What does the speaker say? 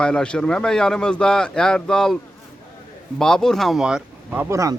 Paylaşıyorum. Hemen yanımızda Erdal Baburhan var. Baburhan.